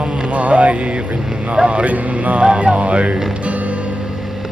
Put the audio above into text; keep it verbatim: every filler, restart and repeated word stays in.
Rinna rinna.